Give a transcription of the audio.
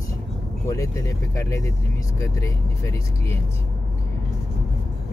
Coletele pe care le-ai de trimis către diferiți clienți.